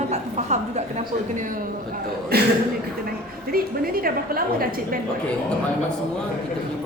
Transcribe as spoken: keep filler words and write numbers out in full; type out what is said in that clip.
Tak faham juga kenapa kena Betul. Uh, benda kita naik. Jadi benda ni dah berapa lama dah Cik Ben buat? Okey, untuk makluman semua, kita punya.